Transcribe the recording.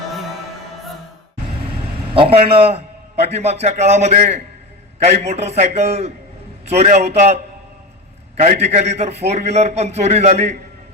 आपण पाठीमागच्या काळामध्ये काही मोटरसायकल चोऱ्या होतात, काही ठिकाणी तर फोर व्हीलर पण चोरी झाली.